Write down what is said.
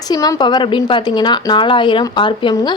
Maximum power அப்படின்னு பார்த்தீங்கன்னா 4000 ஆர்பிஎம்ங்க.